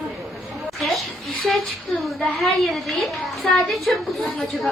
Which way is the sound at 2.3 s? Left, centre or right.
Centre.